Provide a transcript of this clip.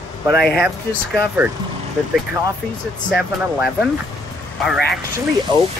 But I have discovered that the coffees at 7-Eleven are actually okay.